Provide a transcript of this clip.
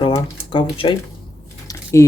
Брала каву, чай. І